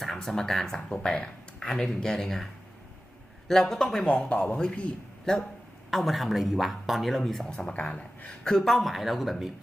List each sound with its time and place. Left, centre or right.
0.0 s speech: centre
3.5 s speech: centre
4.0 s speech: left
5.9 s speech: centre
7.7 s speech: left
8.4 s speech: centre